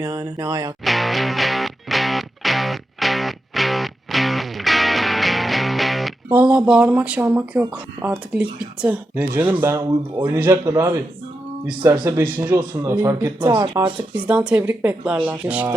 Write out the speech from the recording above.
Yani. Ne ayak. Vallahi bağırmak çağırmak yok. Artık lig bitti. Ne canım, ben oynayacaklar abi. İsterse 5. olsunlar, fark Lig bitti etmez. artık. Artık bizden tebrik beklerler. Beşiktaş.